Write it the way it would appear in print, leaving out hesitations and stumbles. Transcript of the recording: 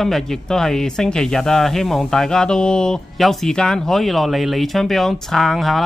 今日亦都係星期日啊，希望大家都有時間可以落嚟彌昌錶行撐下啦。